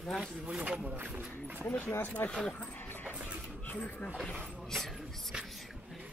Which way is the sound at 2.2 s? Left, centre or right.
Left.